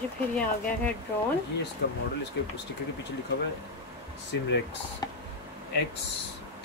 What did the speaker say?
फिर ये आ गया है ड्रोन। ये इसका मॉडल, इसके स्टिकर के पीछे लिखा हुआ है सिमरेक्स X।